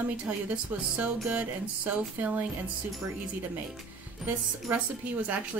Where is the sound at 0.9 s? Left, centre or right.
Right.